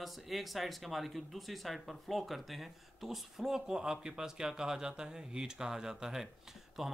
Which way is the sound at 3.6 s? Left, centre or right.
Centre.